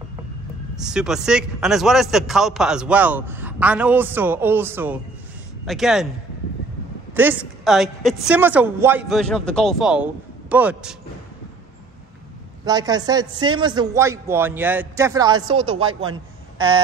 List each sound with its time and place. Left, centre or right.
0.7 s speech: centre
7.2 s speech: centre
12.6 s a man's voice: centre
16.5 s a sound: centre